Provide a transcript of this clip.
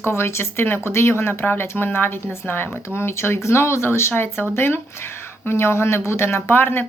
Військової частини, куди його направлять, ми навіть не знаємо. Тому мій чоловік знову залишається один, в нього не буде напарника.